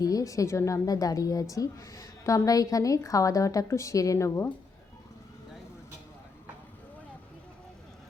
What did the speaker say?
দিয়ে, সেজন্য আমরা দাঁড়িয়ে আছি। তো আমরা এখানে খাওয়া দাওয়াটা একটু সেরে নেব।